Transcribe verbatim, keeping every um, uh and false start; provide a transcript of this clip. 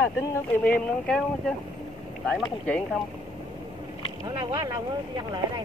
Tính nước im im nó kéo chứ. Tại mất công chuyện không. Hôm nay quá lâu mới dân lại ở đây.